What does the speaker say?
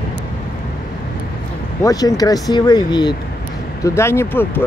Очень красивый вид. Туда не